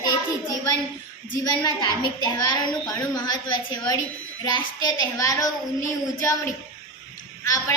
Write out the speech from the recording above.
તેથી જીવનમાં ધાર્મિક તહેવારોનું ઘણું મહત્ત્વ છે. વળી રાષ્ટ્રીય તહેવારોની ઉજવણી આપણા.